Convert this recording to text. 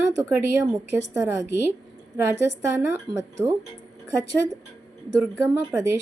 ತುಕಡಿಯ ಮುಖ್ಯಸ್ಥರಾಗಿ ರಾಜಸ್ಥಾನ ಮತ್ತು ಕಛ್ದ ದುರ್ಗಮ.